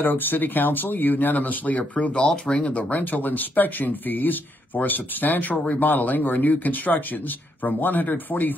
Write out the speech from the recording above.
Oak City Council unanimously approved altering the rental inspection fees for substantial remodeling or new constructions from $145